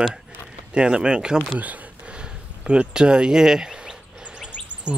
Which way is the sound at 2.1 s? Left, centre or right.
Right.